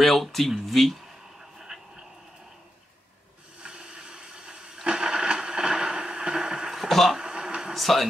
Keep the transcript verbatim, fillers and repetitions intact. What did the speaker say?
Real T V. What? Something.